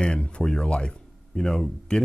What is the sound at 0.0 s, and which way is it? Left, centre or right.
Speech, left.